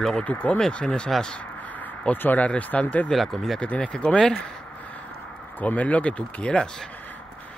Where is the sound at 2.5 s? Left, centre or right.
Left.